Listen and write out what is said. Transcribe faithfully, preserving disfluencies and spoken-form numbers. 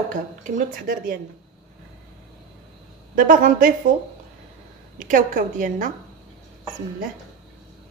الكاوكاو. نكملوا التحضير ديالنا. دابا غنضيفوا الكاوكاو ديالنا، بسم الله.